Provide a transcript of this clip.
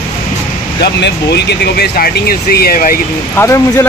जब मैं बोल के तेरे को स्टार्टिंग उससे ही है भाई कि तू। अबे मुझे।